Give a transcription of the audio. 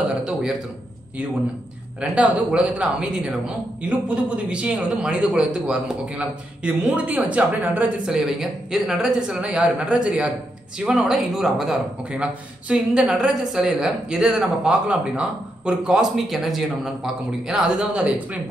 பொருளாதாரத்தை உயர்த்தணும், இது ஒன்று. ரெண்டாவது, உலகத்துல அமைதி நிலவணும், இன்னும் புது புது விஷயங்கள் வந்து மனித குலத்துக்கு வரணும். ஓகேங்களா? இது மூணுத்தையும் வச்சு அப்படியே நடராஜர் சிலையை வைங்க. எது நடராஜர் சிலைனா யார்? நடராஜர் யார்? சிவனோட இன்னொரு அவதாரம். ஓகேங்களா? ஸோ இந்த நடராஜர் சிலையில எதை எதை நம்ம பார்க்கலாம் அப்படின்னா, ஒரு காஸ்மிக் எனர்ஜியை நம்மளால பார்க்க முடியும். ஏன்னா அதுதான் வந்து அதை எக்ஸ்பிளைன்.